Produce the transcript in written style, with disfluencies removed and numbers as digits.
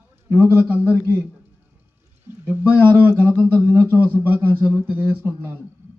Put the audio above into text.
యువకులకు అందరికీ 76వ గణతంత్ర దినోత్సవ శుభాకాంక్షలు తెలియజేసుకుంటున్నాను.